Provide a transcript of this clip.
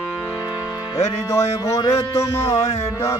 হৃদয় ভরে তোমায় ডাক।